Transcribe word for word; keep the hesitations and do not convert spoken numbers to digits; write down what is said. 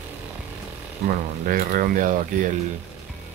Bueno, le he redondeado aquí el,